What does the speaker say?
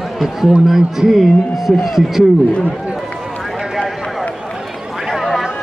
At 4:19.62.